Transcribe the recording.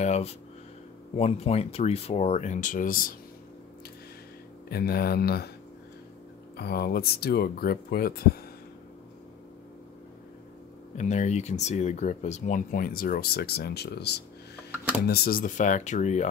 Have 1.34 inches. And then let's do a grip width. And there you can see the grip is 1.06 inches. And this is the factory.